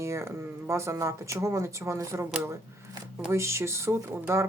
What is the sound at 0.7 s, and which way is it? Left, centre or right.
Speech, right.